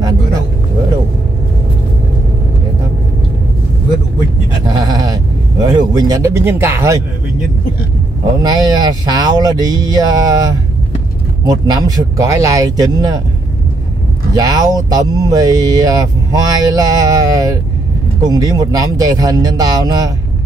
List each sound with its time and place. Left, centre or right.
4.6 s sheep: centre
5.7 s speech: centre
8.4 s speech: centre
14.3 s speech: centre